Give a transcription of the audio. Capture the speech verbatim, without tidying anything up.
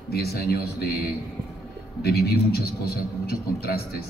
Diez años de, de vivir muchas cosas, muchos contrastes.